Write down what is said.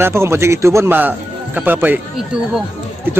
Apa kom bojek itubon ma kapé apé? Itubong. Itu.